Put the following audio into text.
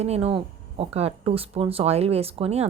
నేను ఒక 2 spoons oil వేసుకొని.